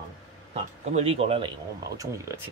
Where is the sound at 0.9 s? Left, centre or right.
Right.